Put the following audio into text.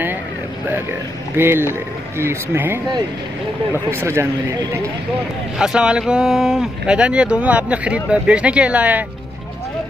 Bell की इसमें है, बड़ा खूबसूरत जानवर है। देखिए। अस्सलाम वालेकुम भाईजान, ये दोनों आपने ख़रीद बेचने के लिए लाया है?